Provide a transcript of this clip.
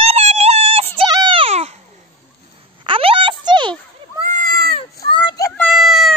আসছে, আমিও আসছি।